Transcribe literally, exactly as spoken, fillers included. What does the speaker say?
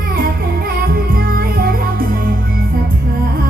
เป็นแรงใจรักแม่ศรัทธา